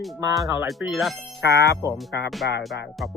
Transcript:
มาเขาหลายปีแล้ว ครับผมครับได้ได้ขอบคุณ